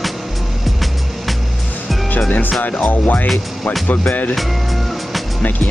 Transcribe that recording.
Check out the inside, all white, white footbed, Nike.